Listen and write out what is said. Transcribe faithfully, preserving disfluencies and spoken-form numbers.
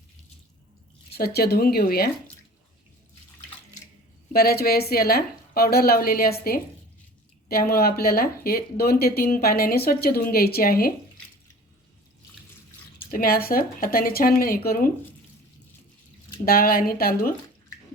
स्वच्छ धुवून घेऊया. बऱ्याच वेळेस याला पावडर लावलेली असते, त्यामुळं आपल्याला हे दोन ते तीन पाण्याने स्वच्छ धुवून घ्यायचे आहे. तुम्ही असं हाताने छान हे करून डाळ आणि तांदूळ.